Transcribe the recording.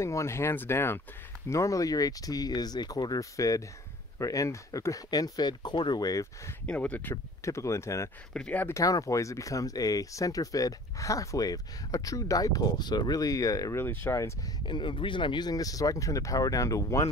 One hands down. Normally your HT is a quarter fed or end fed quarter wave, you know, with a typical antenna. But if you add the counterpoise, it becomes a center fed half wave, a true dipole. So it really shines. And the reason I'm using this is so I can turn the power down to 1